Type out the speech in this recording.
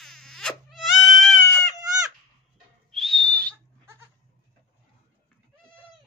(no speech)